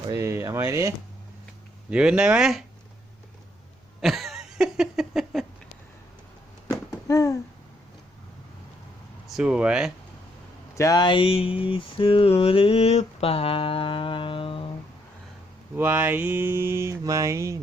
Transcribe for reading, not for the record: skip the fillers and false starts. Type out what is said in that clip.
เฮ้ยเอาใหม่ดิ ยืนได้ไหม สู้ไหว ใจ สู้หรือเปล่า ไหว ไหม